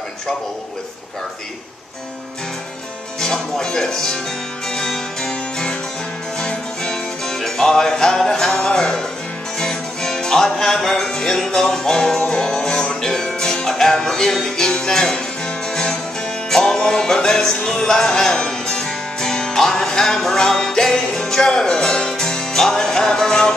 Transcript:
I'm in trouble with McCarthy. Something like this. If I had a hammer, I'd hammer in the morning, I'd hammer in the evening, all over this land. I'd hammer out danger, I'd hammer out.